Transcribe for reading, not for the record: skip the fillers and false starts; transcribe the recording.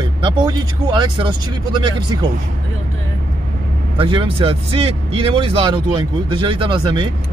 Na pohodičku, ale jak se rozčilí, podle mě jak je psychouš. Jo, to je. Takže vem si, ale tři jí nemohli zvládnout tu Lenku, drželi tam na zemi.